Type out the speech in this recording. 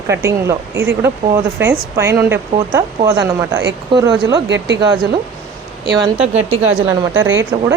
కటింగ్లో. ఇది కూడా పోదు ఫ్రెండ్స్, పైన ఉండే పూత పోదన్నమాట. ఎక్కువ రోజులు గట్టి గాజులు, ఇవంతా గట్టి గాజులు అనమాట. రేట్లు కూడా.